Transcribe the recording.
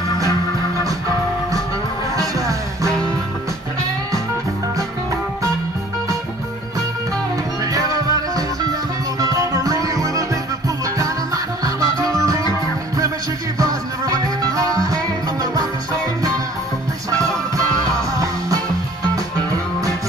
That's right. Everybody's dancing down the local armory with a basement full of dynamite and live artillery. Remember, shaky bars and everybody getting high. From the rocket so midnight, facing for the fire.